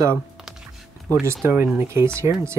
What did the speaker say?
So we'll just throw it in the case here and see.